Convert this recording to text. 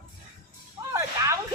โอ้ยตามึง